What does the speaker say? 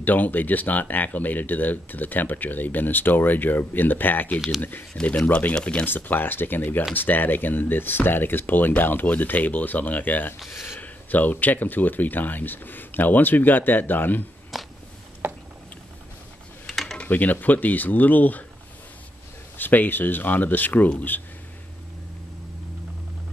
Don't, they're just not acclimated to the temperature. They've been in storage or in the package, and they've been rubbing up against the plastic, and they've gotten static, and the static is pulling down toward the table or something like that. So check them 2 or 3 times. Now once we've got that done, we're going to put these little spacers onto the screws.